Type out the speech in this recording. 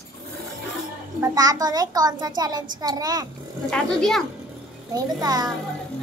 बता तो दे कौन सा चैलेंज कर रहे हैं। बता तो दिया। नहीं बताया।